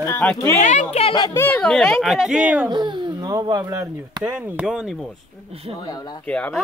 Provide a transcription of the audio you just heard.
Aquí, ven que les digo, mire, ven que aquí les digo. No va a hablar ni usted, ni yo, ni vos. No voy a hablar. Que hable.